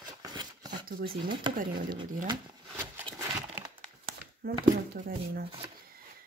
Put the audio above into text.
Fatto così, molto carino devo dire, molto molto carino.